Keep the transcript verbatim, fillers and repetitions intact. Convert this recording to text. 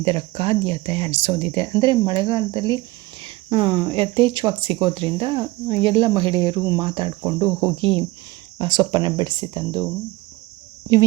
ಇದರ ಖಾದ್ಯ ತಯಾರಿಸೋದಿದೆ. ಅಂದರೆ ಮಳೆಗಾಲದಲ್ಲಿ ಯಥೇಚ್ಛವಾಗಿ ಸಿಗೋದ್ರಿಂದ ಎಲ್ಲ ಮಹಿಳೆಯರು ಮಾತಾಡಿಕೊಂಡು ಹೋಗಿ ಆ ಸೊಪ್ಪನ್ನು ಬಿಡಿಸಿ ತಂದು.